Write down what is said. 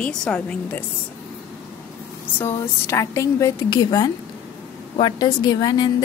Solving this. So starting with given, what is given in